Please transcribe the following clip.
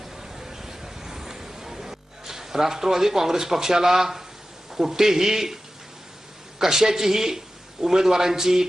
राष्ट्रवादी काँग्रेस पक्षाला कुठेही कशाचीही उमेदवारांची.